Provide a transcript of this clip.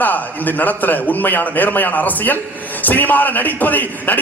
இந்த நிலத்துல உண்மையான நேர்மையான அரசியல். சினிமால நடிப்பதை.